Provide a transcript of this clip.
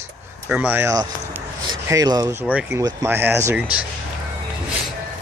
Or my halos working with my hazards.